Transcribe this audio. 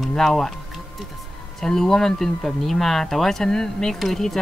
เราอะ ฉันรู้ว่ามันเป็นแบบนี้มา แต่ว่าฉันไม่เคยที่จะ